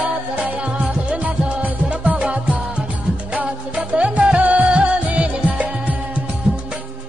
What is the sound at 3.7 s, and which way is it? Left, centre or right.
Music, right.